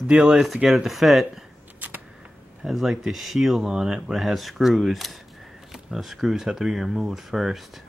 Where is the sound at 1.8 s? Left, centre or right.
Right.